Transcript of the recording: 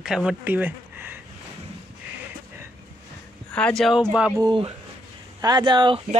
मट्टी में। आ जाओ बाबू, आ जाओ।